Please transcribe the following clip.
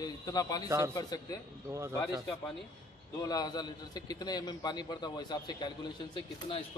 इतना पानी सेव कर सकते हैं। बारिश का पानी 2000 लीटर से कितने mm पानी पड़ता है वो हिसाब से कैलकुलेशन से कितना इसको।